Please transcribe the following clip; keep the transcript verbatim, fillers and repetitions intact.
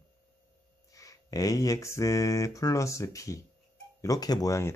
ax 플러스 b 이렇게 모양이.